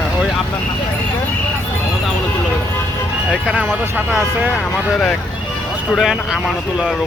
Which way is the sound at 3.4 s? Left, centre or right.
Centre.